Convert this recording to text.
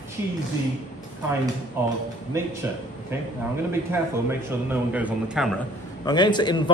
Cheesy kind of nature. Okay, now I'm going to be careful, make sure that no one goes on the camera. I'm going to invite